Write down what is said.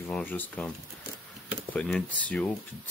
Ils vont juste comme pogner le tuyau, puis le